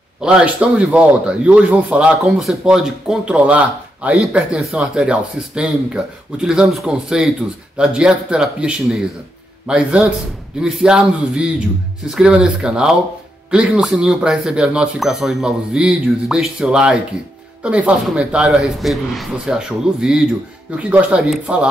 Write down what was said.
Olá, estamos de volta e hoje vamos falar como você pode controlar a hipertensão arterial sistêmica utilizando os conceitos da dietoterapia chinesa. Mas antes de iniciarmos o vídeo, se inscreva nesse canal, clique no sininho para receber as notificações de novos vídeos e deixe seu like. Também faça um comentário a respeito do que você achou do vídeo e o que gostaria de falar.